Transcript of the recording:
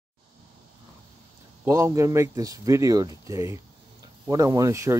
Well, I'm going to make this video today. What I want to show